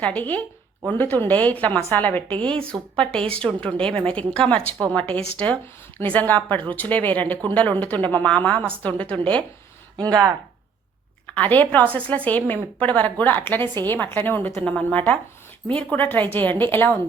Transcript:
కడిగి వండుతుండే ఇట్లా మసాలా పెట్టి సూపర్ టేస్ట్ ఉంటుండే. మేమైతే ఇంకా మర్చిపోము ఆ టేస్ట్. నిజంగా అప్పటి రుచులే వేరండి. కుండలు వండుతుండే మా మామ, మస్తు వండుతుండే. ఇంకా అదే ప్రాసెస్లో సేమ్ మేము ఇప్పటి వరకు కూడా అట్లనే సేమ్ అట్లనే వండుతున్నాం అనమాట. మీరు కూడా ట్రై చేయండి. ఎలా ఉంది?